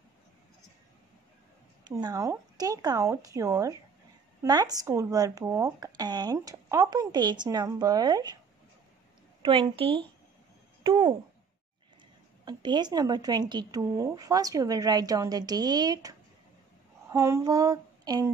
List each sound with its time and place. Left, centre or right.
1.9 s speech: centre
9.4 s a woman's voice: centre
12.4 s speech: centre
17.1 s a sound: centre